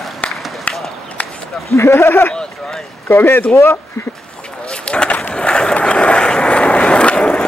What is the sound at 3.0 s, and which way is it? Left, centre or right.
Speech, left.